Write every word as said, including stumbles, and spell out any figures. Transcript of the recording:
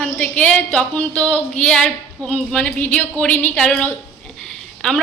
ওখান থেকে তখন তো গিয়ে আর মানে ভিডিও করিনি, কারণ। আমরা।